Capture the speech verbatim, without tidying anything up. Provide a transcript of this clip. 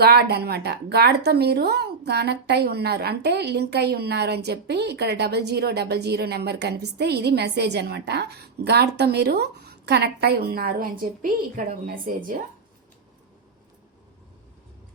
God అనమాట. గాడ్తో మీరు connect అయి ఉన్నారు అంటే లింక్ అయి ఉన్నారు అని చెప్పి ఇక్కడ double zero double zero number కనిపిస్తే ఇది మెసేజ్ అనమాట. గాడ్తో మీరు కనెక్ట్ అయి ఉన్నారు అని చెప్పి ఇక్కడ ఒక మెసేజ్.